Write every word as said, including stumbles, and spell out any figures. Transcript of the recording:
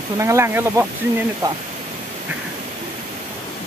Sunang lang ya lo bo sini ni ta.